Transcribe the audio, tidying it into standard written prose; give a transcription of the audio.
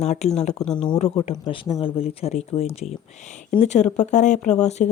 നാട്ടിൽ നടക്കുന്ന നൂറുകൂട്ടം പ്രശ്നങ്ങൾ വിളിച്ചറിയിക്കുകയും ചെയ്യും. ഇന്ന് ചെറുപ്പക്കാരായ പ്രവാസികൾ.